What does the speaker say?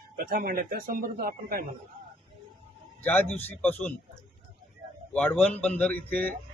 कथा मांडल्या, त्या संदर्भात आपण काय म्हणाल? ज्या दिवशीपासून वाढवण बंदर इथे.